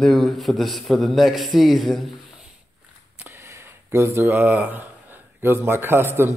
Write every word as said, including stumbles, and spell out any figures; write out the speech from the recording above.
New for this for the next season. Goes to uh, goes my custom.